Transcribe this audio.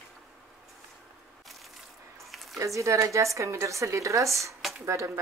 የዚህ ደረጃ እስከሚደርስልኝ ድረስ በደንብ።